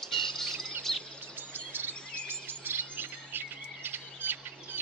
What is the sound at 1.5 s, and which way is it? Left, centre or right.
Chirp, right.